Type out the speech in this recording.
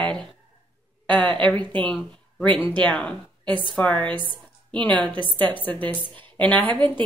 Everything written down as far as, you know, the steps of this. And I have been